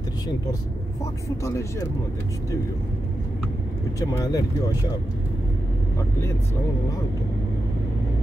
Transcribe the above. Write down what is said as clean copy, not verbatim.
Și întors. Fac suta lejer, mă, deci știu eu. Cu ce mai alerg eu așa, la clienți, la unul, la altul.